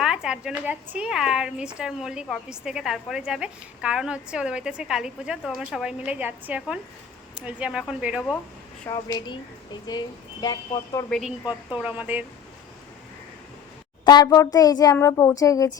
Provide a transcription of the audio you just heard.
চারজনে যাচ্ছি, আর mister Mallick office থেকে তারপরে যাবে, কারণ হচ্ছে ওদের বাড়িতে আছে কালী পুজো, তো আমরা সবাই মিলে যাচ্ছি এখন। এই যে আমরা এখন বেরোবো, সব রেডি, এই যে ব্যাগপত্র, বেডিংপত্র আমাদের। তারপর তো এই যে আমরা পৌঁছে গেছি।